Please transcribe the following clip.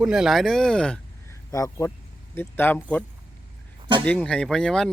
คุณหลาย ๆ เด้อ ฝากกดติดตามกด กระดิ่งให้พญาวัน